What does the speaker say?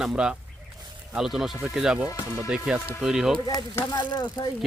আমরা আলোচনা সাপেক্ষে যাব, আমরা দেখি আজকে তৈরি হোক।